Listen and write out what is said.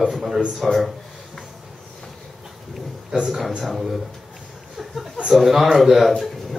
From under his tire. That's the kind of town we live in. So in honor of that,